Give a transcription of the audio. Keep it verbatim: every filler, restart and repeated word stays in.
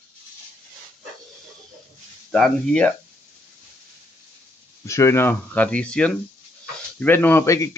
Dann hier schöne Radieschen. Die werden noch weggegessen.